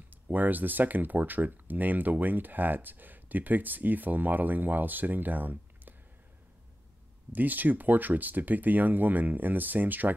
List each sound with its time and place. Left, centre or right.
0.1 s speech: right
7.3 s speech: right